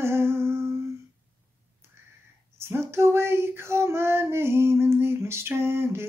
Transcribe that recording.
It's not the way you call my name and leave me stranded.